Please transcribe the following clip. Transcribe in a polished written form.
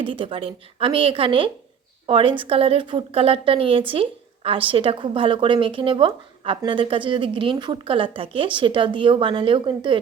দিতে পারেন। আমি এখানে অরেঞ্জ কালারের ফুড কালারটা নিয়েছি আর সেটা খুব ভালো করে মেখে নেব। আপনাদের কাছে যদি green food colour থাকে সেটা দিয়েও বানালেও কিন্তু।